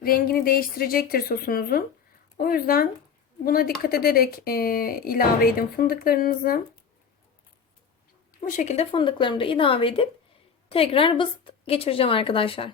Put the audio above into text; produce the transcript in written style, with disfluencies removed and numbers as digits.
Rengini değiştirecektir sosunuzun. O yüzden buna dikkat ederek ilave edin fındıklarınızı. Bu şekilde fındıklarımı da ilave edip tekrar bıst geçireceğim arkadaşlar.